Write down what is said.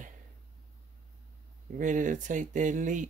You ready to take that leap?